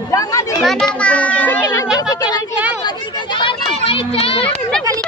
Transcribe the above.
Mana, Mak? Sikit lagi, sikit lagi. Sekali.